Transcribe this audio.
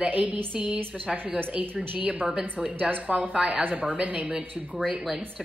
The ABCs, which actually goes A through G of bourbon, so it does qualify as a bourbon. They went to great lengths to